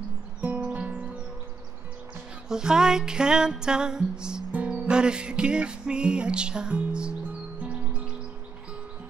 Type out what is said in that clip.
Well, I can't dance, but if you give me a chance.